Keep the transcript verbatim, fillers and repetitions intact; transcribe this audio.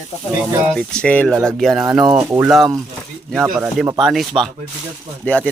Oh, may pitsil, lalagyan ng ano, ulam. Nya para di mapanis ba. Di ati.